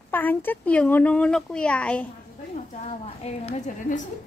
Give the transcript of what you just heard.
Pancet ya ngono-ngono kuwi ae. Maksudnya ngoco awake ngono jarene.